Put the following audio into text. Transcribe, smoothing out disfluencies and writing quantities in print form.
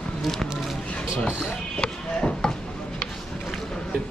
Sauce.